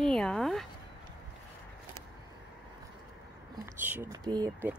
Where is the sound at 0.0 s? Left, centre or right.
Centre.